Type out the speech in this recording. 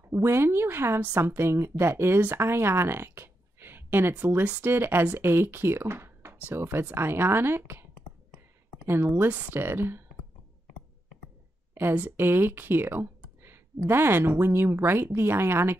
When you have something that is ionic and it's listed as AQ, so if it's ionic and listed as AQ, then when you write the ionic